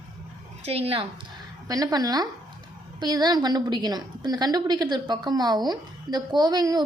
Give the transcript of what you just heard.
சரிங்களா? இப்போ என்ன பண்ணலாம்? இப்போ இதுதான் நம்ம கண்டுபிடிக்கணும். இப்போ இந்த கண்டுபிடிக்கிறது ஒரு பக்கமாகவும் இந்த கோவைங்க.